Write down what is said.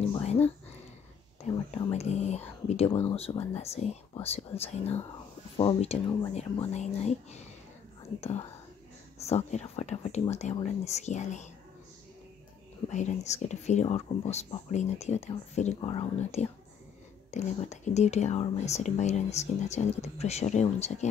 भएन। त्यहाँबाट मैले भिडियो बनाउँछु भन्दा चाहिँ पोसिबल छैन, फर्बिडन हो भनेर बनाइनँ है। अन्त सकेर फटाफटी म त्यहाँबाट निस्किहालेँ। बाहिर निस्केर फेरि अर्को बस पक्रिनु थियो, त्यहाँबाट फेरि घर आउनु थियो। त्यसले गर्दाखेरि ड्युटी आवरमा यसरी बाहिर निस्किँदा चाहिँ अलिकति प्रेसरै हुन्छ क्या।